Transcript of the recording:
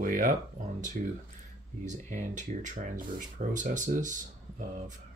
Way up onto these anterior transverse processes of